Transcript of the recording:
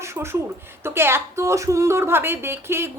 শ্বশুর তোকে এত সুন্দরভাবে দেখে।